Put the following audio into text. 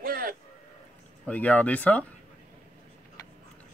Regardez ça.